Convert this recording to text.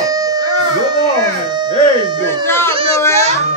Good on. Hey, Good job, Noel.